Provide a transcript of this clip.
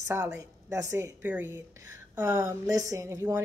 Solid. That's it, period. Listen, if you want